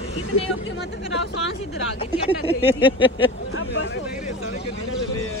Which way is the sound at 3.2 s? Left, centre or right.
Left.